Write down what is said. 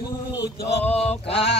Kutoka.